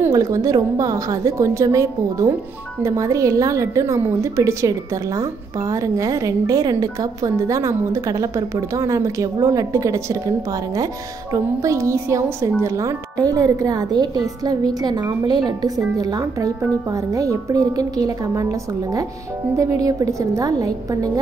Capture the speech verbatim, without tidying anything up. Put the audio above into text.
உங்களுக்கு வந்து ரொம்ப ஆகாது, கொஞ்சமே போதும். இந்த மாதிரி எல்லா லட்டும் நம்ம வந்து பிடிச்சு எடுத்துடலாம். பாருங்கள், ரெண்டே ரெண்டு கப் வந்து தான் நம்ம வந்து கடலைப்பருப்பு எடுத்தோம். ஆனால் நமக்கு எவ்வளோ லட்டு கிடச்சிருக்குன்னு பாருங்கள். ரொம்ப ஈஸியாகவும் செஞ்சிடலாம். கடையில் இருக்கிற அதே டேஸ்ட்டில் வீட்டில் நாமளே லட்டு செஞ்சிடலாம். ட்ரை பண்ணி பாருங்கள். எப்படி இருக்குன்னு கீழே கமெண்டில் சொல்லுங்கள். இந்த வீடியோ பிடிச்சிருந்தா லைக் பண்ணுங்கள்.